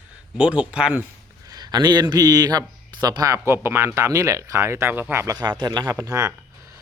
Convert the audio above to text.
โบ๊ท6,000อันนี้ NPE ครับ สภาพก็ประมาณตามนี้แหละ ขายตามสภาพราคาแท่นละ5,500